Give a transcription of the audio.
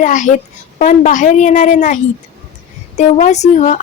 आहेत, पण बाहेर येणारे नाहीत. तेव्हा सिंह.